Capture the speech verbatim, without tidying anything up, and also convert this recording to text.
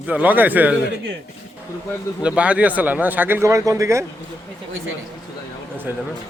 লাগাইছে বাহারি আসলা না? শাকিল বাড়ি কোন দিকে? ওই সাইডে। ওই সাইডে না?